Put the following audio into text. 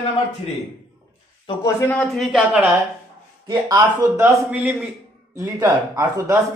Number 3, तो question number 3 क्या कर रहा है कि 810 मिलीलीटर, 810।